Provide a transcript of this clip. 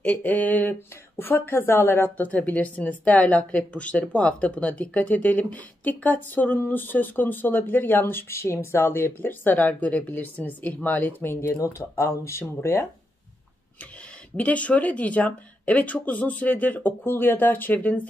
Ufak kazalar atlatabilirsiniz. Değerli akrep burçları, bu hafta buna dikkat edelim. Dikkat sorununuz söz konusu olabilir. Yanlış bir şey imzalayabilir. Zarar görebilirsiniz. İhmal etmeyin diye not almışım buraya. Bir de şöyle diyeceğim. Evet, çok uzun süredir okul ya da çevrenizde